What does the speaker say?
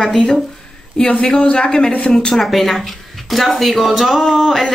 Batido y os digo ya que merece mucho la pena. Ya os digo, yo el